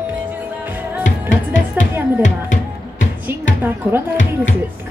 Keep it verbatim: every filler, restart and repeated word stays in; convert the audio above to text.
マツダスタジアムでは新型コロナウイルス。